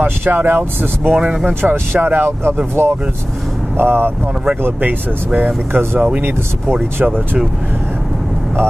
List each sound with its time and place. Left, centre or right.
0.0 s speech: right
1.1 s speech: centre
1.6 s speech: right
2.2 s speech: right
4.8 s speech: right
5.7 s speech: right